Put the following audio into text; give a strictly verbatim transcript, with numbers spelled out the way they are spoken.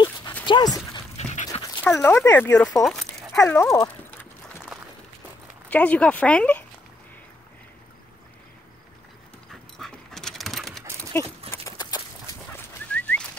Jazz. Hello there, beautiful. Hello. Jazz, you got a friend? Hey.